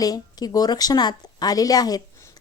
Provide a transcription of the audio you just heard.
की गोरक्षनाथ आलेले आहेत.